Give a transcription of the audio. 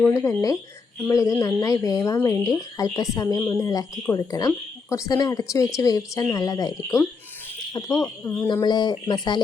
അതുകൊണ്ട് തന്നെ നമ്മളിത് നന്നായി വേവാൻ വേണ്ടി അല്പസമയം ഒന്ന് ഇളക്കി കൊടുക്കണം. കുറച്ച് സമയം അടച്ചു വെച്ച് വേവിച്ചാൽ നല്ലതായിരിക്കും. അപ്പോൾ നമ്മൾ മസാല.